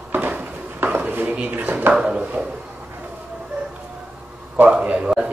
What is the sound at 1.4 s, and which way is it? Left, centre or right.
Speech, right.